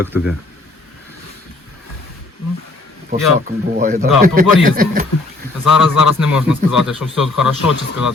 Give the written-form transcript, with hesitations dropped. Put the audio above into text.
Як тобі? По всякому буває, да? Да, по-різному. Зараз не можна сказати, що все хорошо, чи сказати,